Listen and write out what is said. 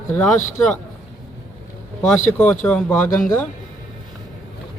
రాష్ట్ర వార్షికోత్సవం భాగంగా.